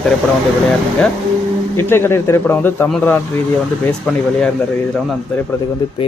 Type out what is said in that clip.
திரைப்படம் வந்து வெளியாயிருந்துங்க. இட்லி கடை திரைப்படம் வந்து தமிழ்நாடு ரீதியை வந்து பேஸ் பண்ணி வெளியாக இருந்த ரீதியில் வந்து அந்த திரைப்படத்துக்கு வந்து.